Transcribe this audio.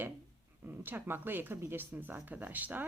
Çakmakla yakabilirsiniz arkadaşlar.